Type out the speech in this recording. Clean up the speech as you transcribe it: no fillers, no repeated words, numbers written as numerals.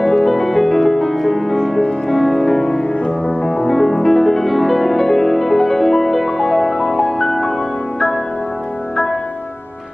(no speech)